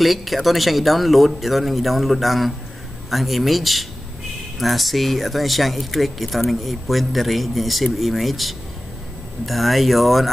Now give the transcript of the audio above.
Click ato ni siyang i-download, ito ning i-download ang image na si ato ni siyang i-click, ito ning i-point dire, then i-save image. Dayon.